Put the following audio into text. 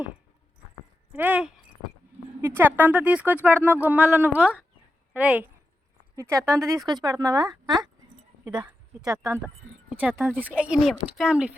రే, ఈ చెత్త అంతా తీసుకొచ్చి పెడుతున్నావు గుమ్మాల్లో నువ్వు. రే, ఈ చెత్త అంతా తీసుకొచ్చి పెడుతున్నావా? ఇదా ఈ చెత్త అంతా తీసుకు ఫ్యామిలీ.